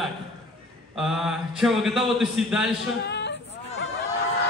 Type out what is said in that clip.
Че, вы готовы тусить дальше?